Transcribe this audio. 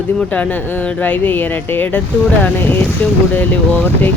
ബുദ്ധിമുട്ടാണ് ഡ്രൈവ് ചെയ്യാനായിട്ട്. ഇടത്തൂടാണ് ഏറ്റവും കൂടുതൽ ഓവർടേക്ക്.